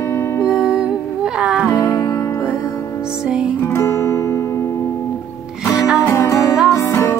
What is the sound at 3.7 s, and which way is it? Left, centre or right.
Music, left.